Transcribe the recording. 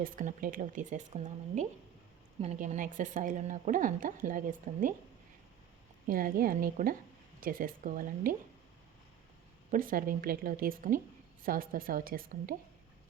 చేసుకున్న ప్లేట్లోకి తీసేసుకుందామండి. మనకి ఏమైనా ఎక్సెస్ ఆయిల్ ఉన్నా కూడా అంతా లాగేస్తుంది. ఇలాగే అన్నీ కూడా చేసేసుకోవాలండి. ఇప్పుడు సర్వింగ్ ప్లేట్లో తీసుకుని సాస్తో సర్వ్ చేసుకుంటే.